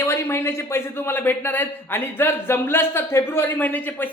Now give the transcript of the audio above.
जानेवारी महिन्याचे पैसे तुम्हाला भेटणार आहेत आणि जर जमलंच तर फेब्रुवारी महिन्याचे पैसे.